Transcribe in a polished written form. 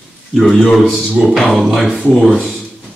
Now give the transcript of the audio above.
Yo, yo, this is Willpower Life Force.